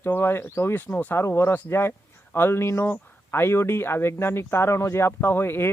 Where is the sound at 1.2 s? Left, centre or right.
Left.